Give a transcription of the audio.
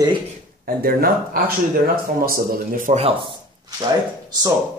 And they're not for muscle building, they're for health, right? So,